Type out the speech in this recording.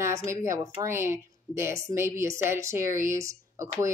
Maybe you have a friend that's maybe a Sagittarius, Aquarius.